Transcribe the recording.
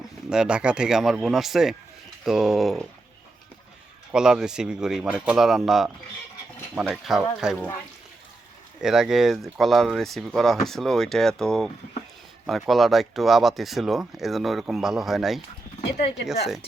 ঢাকা থেকে আমার বোন আসছে, তো কলার রেসিপি করি, মানে কলা রান্না মানে খাইবো। এর আগে কলার রেসিপি করা হয়েছিল, ওইটা এত মানে কলাটা একটু আবাতি ছিল, এজন্য ওরকম ভালো হয় নাই, ঠিক আছে।